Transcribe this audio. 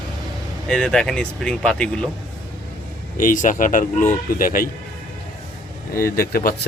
এই যে দেখেন স্প্রিং পাতিগুলো, এই চাকাটারগুলো একটু দেখাই। এই দেখতে পাচ্ছেন।